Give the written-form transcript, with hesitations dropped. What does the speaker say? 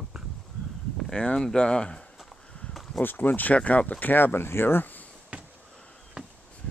And let's go and check out the cabin here.